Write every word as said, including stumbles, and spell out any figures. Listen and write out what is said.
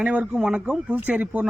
அனைவருக்கும் வணக்கம். புதுச்சேரி பூர்ண.